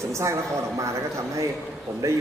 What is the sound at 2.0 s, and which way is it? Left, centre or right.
Speech, right.